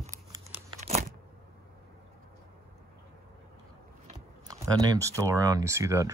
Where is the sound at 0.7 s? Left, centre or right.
Right.